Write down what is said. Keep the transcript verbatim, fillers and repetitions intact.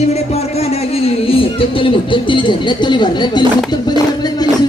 ഇവിടെ പാർക്കാനായി. സത്യത്തിൽ മുത്തത്തിൽ ജന്നത്തിൽ വർണ്ണത്തിൽ സുത്തപ്പതി വർണ്ണത്തിൽ.